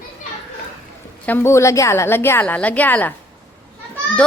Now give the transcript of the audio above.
शंभू लगे आला, लगे आला, लगे आला.